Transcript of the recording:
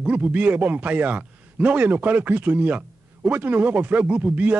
Group bi rebɔ mpaeɛ a, na woyɛ nokware Kristoni a, wobɛtumi de wo ho akɔfra group bi.